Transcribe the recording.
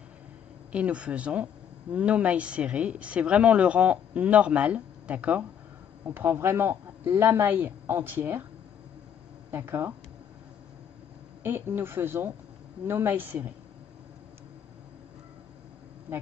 Et nous faisons nos mailles serrées. C'est vraiment le rang normal, d'accord? On prend vraiment la maille entière, d'accord? Et nous faisons nos mailles serrées.